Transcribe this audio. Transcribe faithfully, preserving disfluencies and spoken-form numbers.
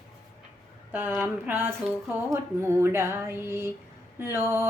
ตามพระสุคตหมู่ใด โล